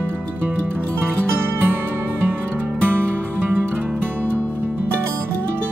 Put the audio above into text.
(no speech)